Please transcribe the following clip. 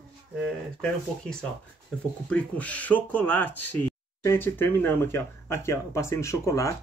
É, espera um pouquinho só. Eu vou cobrir com chocolate. Gente, terminamos aqui, ó. Aqui, ó, eu passei no chocolate.